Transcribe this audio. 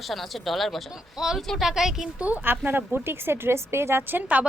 বসানো আছে, ডলার বসানো। অল্প টাকায় কিন্তু আপনারা বুটিক্সের ড্রেস পেয়ে যাচ্ছেন। তা।